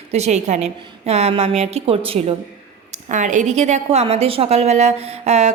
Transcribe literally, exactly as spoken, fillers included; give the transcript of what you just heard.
তো সেইখানে মামি আর কি করছিল। আর এদিকে দেখো আমাদের সকালবেলা।